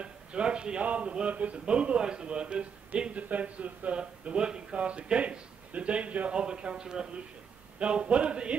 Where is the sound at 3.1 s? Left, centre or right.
Right.